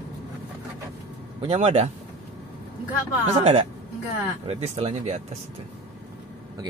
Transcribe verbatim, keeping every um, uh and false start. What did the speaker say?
Punyamu ada? Enggak, Pak. Masa nggak ada? Enggak. Berarti setelahnya di atas itu. Oke.